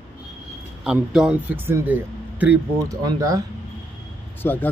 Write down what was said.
I'm done fixing the 3 bolts under. So I got